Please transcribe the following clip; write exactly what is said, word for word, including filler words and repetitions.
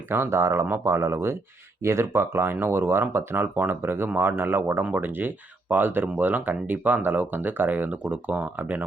தாராளமாக பால் அளவு எதிர்பார்க்கலாம். இன்னும் ஒரு வாரம் பத்து நாள் போன பிறகு மாடு நல்லா உடம்புடைஞ்சி பால் தரும்போதெல்லாம் கண்டிப்பாக அந்த அளவுக்கு வந்து கறவை வந்து கொடுக்கும் அப்படின்னு.